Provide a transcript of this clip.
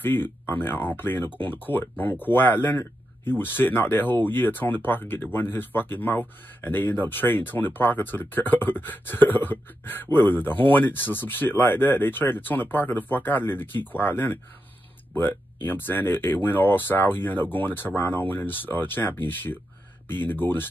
Field. I mean, on playing on the court. On Kawhi Leonard, he was sitting out that whole year. Tony Parker get to run in his fucking mouth, and they end up trading Tony Parker to what was it, the Hornets or some shit like that. They traded Tony Parker the fuck out of there to keep Kawhi Leonard. But, you know what I'm saying? It went all south. He ended up going to Toronto and winning this championship, beating the Golden